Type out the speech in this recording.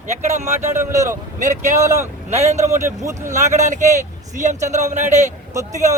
ఎక్కడ మాట్లాడడం లేరు. మీరు కేవలం నరేంద్ర మోడీ బూతులు నాకడానికి సీఎం చంద్రబాబు నాయుడు తొత్తుగా.